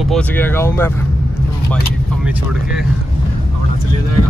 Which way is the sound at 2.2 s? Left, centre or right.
Centre.